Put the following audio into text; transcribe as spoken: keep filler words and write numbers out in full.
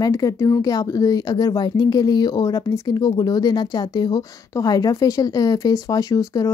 करती हूँ कि आप अगर वाइटनिंग के लिए और अपनी स्किन को ग्लो देना चाहते हो तो hydra facial face wash use करो।